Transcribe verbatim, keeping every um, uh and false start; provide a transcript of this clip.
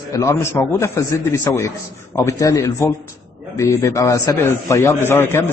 ال R مش موجودة، فال Z بيساوي X، وبالتالي الفولت بيبقى سابق التيار بزاوية كام؟